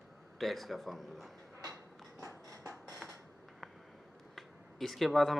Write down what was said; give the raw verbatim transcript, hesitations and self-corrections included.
Tax का formula. इसके बाद हम।